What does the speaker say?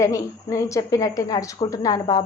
అని నేను చెప్పినట్టే నడుచుకుంటున్నాను బాబు.